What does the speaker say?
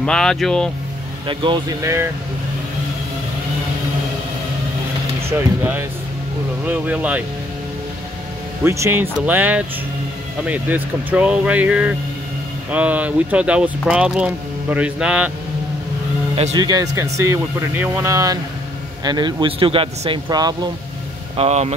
Module that goes in there. Let me show you guys. Put a little bit light. We changed the latch. I mean, this control right here. We thought that was a problem, but it's not. As you guys can see, we put a new one on, and we still got the same problem. I'm